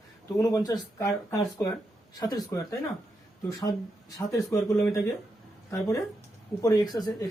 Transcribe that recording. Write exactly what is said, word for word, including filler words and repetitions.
তো উনপঞ্চাশ কার কার স্কোয়ার? সাতের স্কোয়ার, তাই না? তো সাত, সাতের স্কোয়ার করলাম এটাকে। তারপরে উপরে এক্স আছে।